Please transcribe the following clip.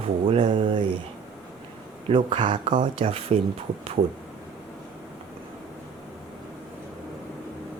หูเลย ลูกค้าก็จะฟินผุดๆ